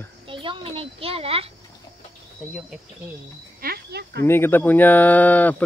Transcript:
Tayong manager lah. Tayong FA. Ah, ya. Ini kita punya.